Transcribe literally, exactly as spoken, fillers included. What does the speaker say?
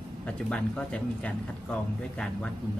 ปัจจุบันก็จะมีการคัดกรองด้วยการวัดอุณ